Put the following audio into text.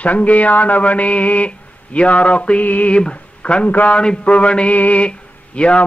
சங்கையானவனே, யா Raqeeb கண்காணிப்பவனே, யா.